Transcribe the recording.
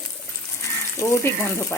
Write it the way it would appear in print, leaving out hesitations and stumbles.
ও ঠিক গন্ধ পায়।